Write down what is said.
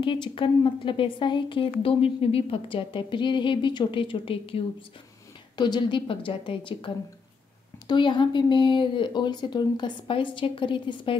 Chicken मतलब ऐसा है कि 2 मिनट में भी पक जाता है। फिर ये है भी छोटे छोटे क्यूब्स, तो जल्दी पक जाता है चिकन। तो यहाँ पे मैं ऑयल से थोड़ा उनका स्पाइस चेक कर रही थी, स्पाइस।